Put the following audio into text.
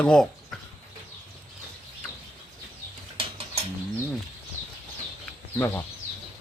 โงก ไม่พอ